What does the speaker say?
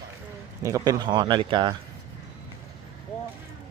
นี่ก็เป็นหอนาฬิกา